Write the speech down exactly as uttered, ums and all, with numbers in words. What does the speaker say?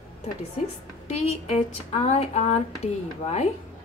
Thirty six T H I R T Y.